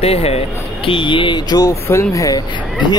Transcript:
हैं कि ये जो फिल्म है।